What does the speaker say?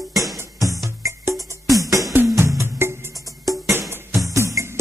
(no speech)